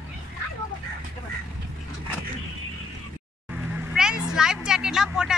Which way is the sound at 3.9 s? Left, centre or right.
Centre.